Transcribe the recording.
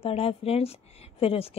पड़ा है फ्रेंड्स। फिर उसके।